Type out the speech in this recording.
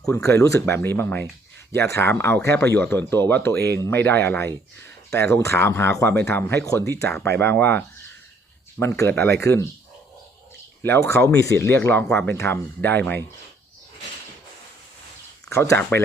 คุณเคยรู้สึกแบบนี้บ้างไหม อย่าถามเอาแค่ประโยชน์ส่วนตัวว่าตัวเองไม่ได้อะไร แต่ลองถามหาความเป็นธรรมให้คนที่จากไปบ้างว่า มันเกิดอะไรขึ้น แล้วเขามีสิทธิ์เรียกร้องความเป็นธรรมได้ไหม เขาจากไป